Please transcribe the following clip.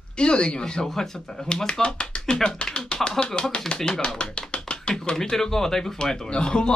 以上できました。終わっちゃった。ほんまっすか？いや、拍手していいんかな、これ。これ見てる側はだいぶ不安やと思います。ほんま。